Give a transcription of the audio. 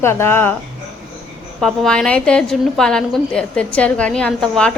కదా. పాపం ఆయన అయితే జున్ను పాలు అనుకుని తెచ్చారు, కానీ అంత వాటర్.